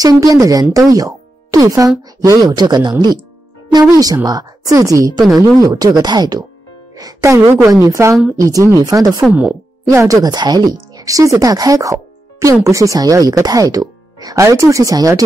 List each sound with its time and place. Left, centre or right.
0.2 s speech: right
3.9 s a woman's voice: right
10.2 s speech: right